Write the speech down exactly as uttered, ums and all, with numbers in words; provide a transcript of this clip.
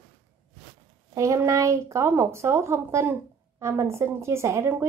Thì hôm nay có một số thông tin à, mình xin chia sẻ đến quý.